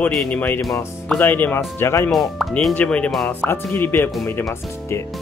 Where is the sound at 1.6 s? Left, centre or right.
Left.